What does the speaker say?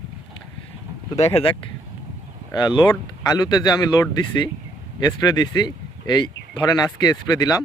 তো দেখা যাক, লোড আলুতে যে আমি লোড দিছি, স্প্রে দিছি, এই ধরেন আজকে স্প্রে দিলাম।